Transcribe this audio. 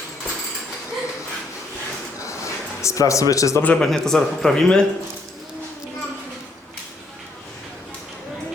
Sprawdź sobie, czy jest dobrze, bo jak nie, to zaraz poprawimy.